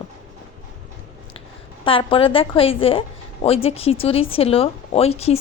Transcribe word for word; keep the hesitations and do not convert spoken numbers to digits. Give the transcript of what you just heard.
তারপরে দেখো এই যে ওই যে খিচুড়ি ছিল, ওই।